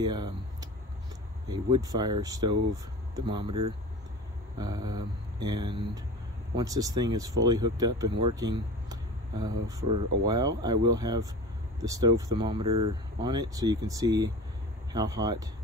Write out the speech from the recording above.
A Woodfire stove thermometer, and once this thing is fully hooked up and working for a while, I will have the stove thermometer on it so you can see how hot